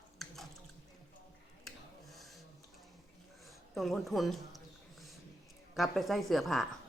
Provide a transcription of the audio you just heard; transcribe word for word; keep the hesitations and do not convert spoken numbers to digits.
ต้องลดหุ่น กลับไปใส่เสื้อผ้า